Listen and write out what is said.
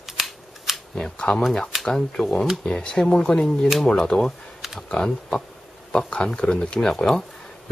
예, 감은 약간 조금, 예, 새 물건인지는 몰라도 약간 빡빡한 그런 느낌이 나고요.